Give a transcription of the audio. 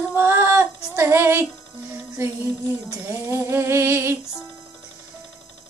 Stay 3 days.